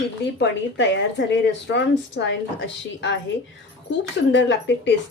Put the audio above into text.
Chilli paneer तयार झाले. Restaurant style अशी आहे, खूप सुंदर लागते, टेस्ट.